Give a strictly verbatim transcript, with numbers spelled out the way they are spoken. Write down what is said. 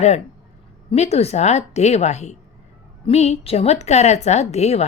मी तुझा देव आहे. मी चमत्काराचा देव.